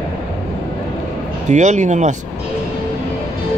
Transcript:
Pioli nomás.